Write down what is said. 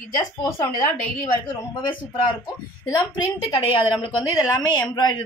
Just 470 தான். Daily work ரொம்பவே சூப்பராக இருக்கும். இதெல்லாம் பிரிண்ட் கிடையாது நம்மளுக்கு வந்து, இது எல்லாமே எம்ப்ராய்டரி.